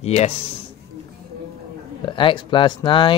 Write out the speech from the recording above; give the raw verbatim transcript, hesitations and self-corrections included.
Yes. So x plus nine.